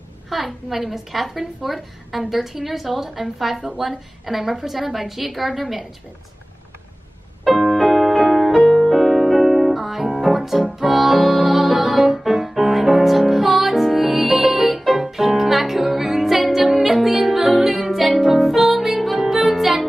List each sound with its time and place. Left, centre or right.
0.3 s a woman's voice: centre
7.6 s music: centre
8.5 s music: left
8.9 s music: centre